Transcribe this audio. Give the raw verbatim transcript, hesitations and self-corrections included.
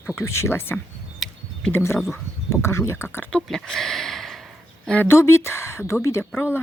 Поключилася. Підемо зразу покажу, яка картопля. Е, До обід, до обід я прала.